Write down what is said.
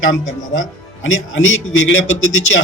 काम करणारा आणि एक वेगळ्या पद्धतीची.